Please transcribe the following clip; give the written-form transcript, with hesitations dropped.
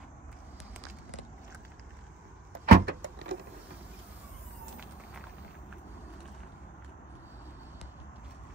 (no speech)